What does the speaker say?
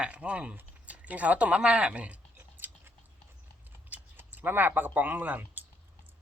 กินข้าวต้มมาม่ามันนี่ มาม่าปลากระป๋องมันนั่น